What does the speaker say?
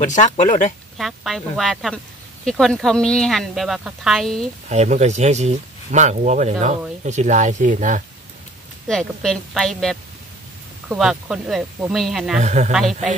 พิ่นซักไปโลดเด้ ซักไป เพราะว่าทำที่คนเขามีหั่น แบบว่าเขาไถ ไถมันก็สิแฮงสิมากหัวไปเลยเนาะ โดย แฮงสิหลายสินะ เอื้อยก็เป็นไปแบบ คือว่าคนเอื้อยบ่มีหั่นนะ ไป